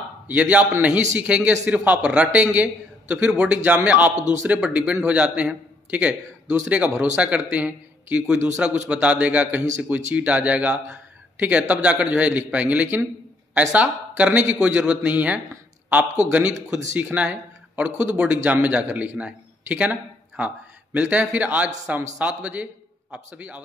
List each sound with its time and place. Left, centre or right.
0.3 s a man's voice: centre